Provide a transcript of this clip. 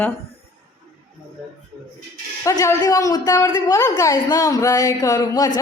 પણ જલ્દી આમ ઉતાવળથી બોલો ગાઈસ, ના સંભળાય ખરું મજા.